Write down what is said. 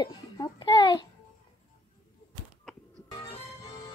Okay.